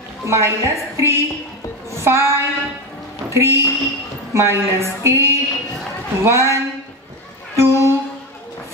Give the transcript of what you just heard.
-3, 5, 3, -8, 1, 2.